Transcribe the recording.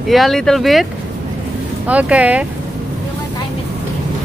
Yeah, little bit. Okay.